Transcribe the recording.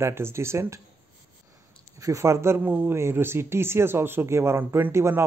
That is decent. If you further move, you see TCS also gave around 21